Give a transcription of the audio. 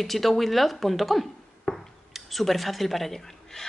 Bichitowithlove.com. Súper fácil para llegar.